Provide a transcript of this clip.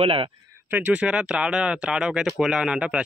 కోలాగా. Friends చూసారా, త్రాడవకైతే కోలాగా అంట.